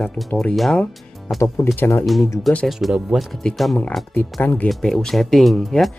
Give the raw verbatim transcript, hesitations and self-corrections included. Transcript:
Tutorial ataupun di channel ini juga saya sudah buat ketika mengaktifkan G P U setting ya.